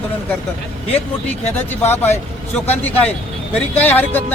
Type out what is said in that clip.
आंदोलन करतात. ही एक मोठी खेदाची बाब आहे, शोकांतिका आहे. तरी काय हरकत नाही.